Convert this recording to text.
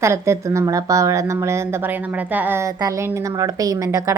സ്ഥലത്തെത്തും നമ്മൾ. അപ്പോൾ അവിടെ നമ്മൾ എന്താ പറയുക, നമ്മുടെ തല എണ്ണി നമ്മളവിടെ പേയ്മെൻറ്റൊക്കെ.